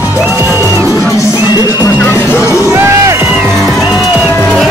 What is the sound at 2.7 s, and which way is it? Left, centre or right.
Music, right.